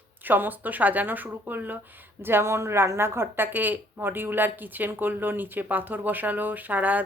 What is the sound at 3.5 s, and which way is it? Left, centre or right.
Speech, right.